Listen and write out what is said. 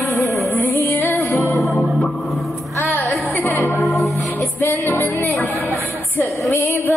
Yeah. It's been a minute, took me.